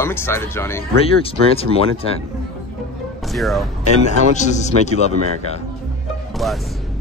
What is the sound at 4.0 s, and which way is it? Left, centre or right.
Speech, left.